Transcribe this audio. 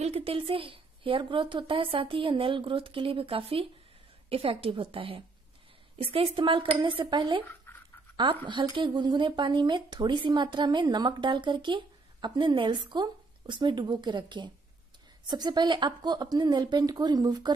के तेल से हेयर ग्रोथ होता है, साथ ही यह नेल ग्रोथ के लिए भी काफी इफेक्टिव होता है। इसका इस्तेमाल करने से पहले आप हल्के गुनगुने पानी में थोड़ी सी मात्रा में नमक डाल करके अपने नेल्स को उसमें डुबो के रखें। सबसे पहले आपको अपने नेल पेंट को रिमूव कर।